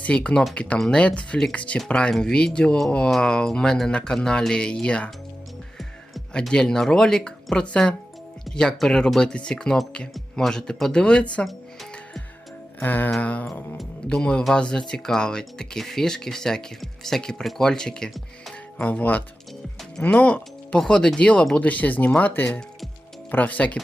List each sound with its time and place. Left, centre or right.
0.0 s speech: centre
6.3 s speech: centre
11.4 s music: centre
12.8 s speech: left; by 18.5 s centre
18.8 s speech: centre